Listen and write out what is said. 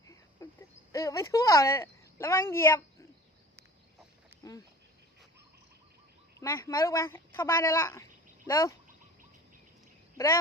อึไปทั่วเลยระวังเหยียบ มา มาลูกมา เข้าบ้านได้ละ เร็ว เร็ว